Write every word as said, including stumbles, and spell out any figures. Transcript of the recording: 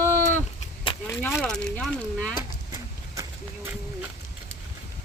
Nhỏ nhỏ là nhỏ nừng nè.